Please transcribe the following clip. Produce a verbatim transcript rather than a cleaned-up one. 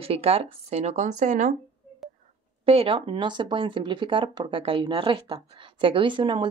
Simplificar seno con seno, pero no se pueden simplificar porque acá hay una resta. Si acá hubiese una